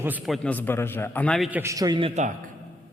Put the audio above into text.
Господь нас береже. А навіть якщо й не так.